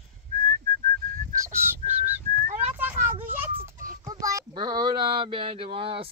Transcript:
برو بیاین.